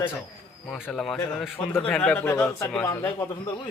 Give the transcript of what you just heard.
মাশাআল্লাহ মাশাআল্লাহ, অনেক সুন্দর ভ্যান পাইপ গুলো হচ্ছে মাশাআল্লাহ। কত সুন্দর।